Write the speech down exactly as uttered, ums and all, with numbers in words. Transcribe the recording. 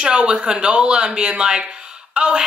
Show with Condola and being like, oh,